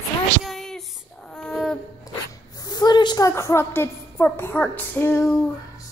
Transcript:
Sorry guys, footage got corrupted for part 2.